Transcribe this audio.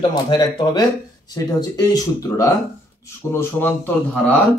মাথায় রাখতে হবে, সেটা হচ্ছে এই সূত্রটা, কোন সমান্তর ধারার।